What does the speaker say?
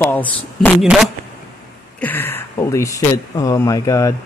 Balls, you know? Holy shit. Oh my god.